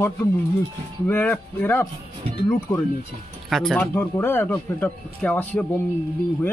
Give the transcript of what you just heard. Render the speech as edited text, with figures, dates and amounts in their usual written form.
এরা লুট করে নিয়েছে। আচ্ছা। মারধর করে একটা কেওয়াসিয়ে বোম হয়ে।